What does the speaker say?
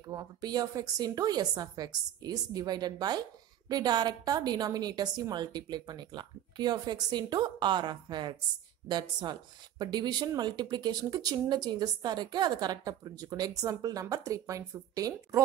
அப்போ P of x into S of x is divided by, இப்படி டைரக்டாக டினாமினேட்டர்ஸையும் multiply பண்ணிக்கலாம், Q of x into R of x. That's all. இப்போ division மல்டிப்ளிகேஷனுக்கு சின்ன changes தான் இருக்குது, அதை கரெக்டாக புரிஞ்சுக்கணும். Example number 3.15.